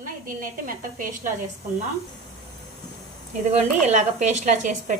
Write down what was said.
దీన్ని అయితే మెత్తగా పేస్ట్లా చేసుకుందాం. ఇదిగోండి, ఇలాగ పేస్ట్లా చేసి.